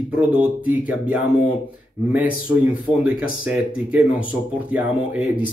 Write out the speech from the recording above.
Prodotti che abbiamo messo in fondo ai cassetti che non sopportiamo e